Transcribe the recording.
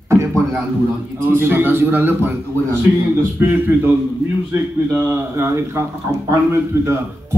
ဖဲပှၤတဂၤအလိၤဒီး ယထံၣ်စ့ၢ်ကီးတၢ်စံးဝဲဒၣ်လၢပှၤအဝဲတဂၤ Singing in the Spirit with the music, with the accompaniment with the